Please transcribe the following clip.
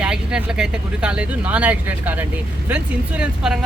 యాక్సిడెంట్లకు అయితే గురి కాలేదు, non accident car అండి. ఫ్రెండ్స్, ఇన్సూరెన్స్ పరంగా.